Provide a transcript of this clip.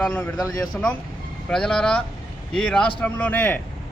విడుదల చేస్తున్నాం. ప్రజలారా, ఈ రాష్ట్రంలోనే